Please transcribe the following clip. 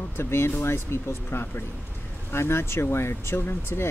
to vandalize people's property. I'm not sure why our children today